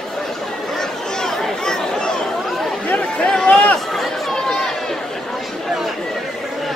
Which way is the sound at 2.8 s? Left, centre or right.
Left.